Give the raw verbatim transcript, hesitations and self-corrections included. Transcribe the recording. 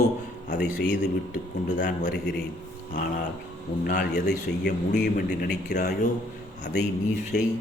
அதை செய்துவிட்டு கொண்டுதான் வருகிறேன். ஆனால் உன்னால் எதை செய்ய முடியும் என்று நினைக்கிறாயோ அதை நீ செய்.